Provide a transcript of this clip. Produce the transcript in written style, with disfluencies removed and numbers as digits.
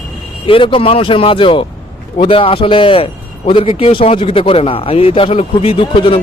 এরকম মানুষের মাঝেও ওদের আসলে ওদেরকে কেউ সহযোগিতা করে না। আমি এটা আসলে খুবই দুঃখজনক।